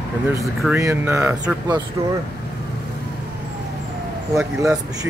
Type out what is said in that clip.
And there's the Korean surplus store. Lucky Les Machine.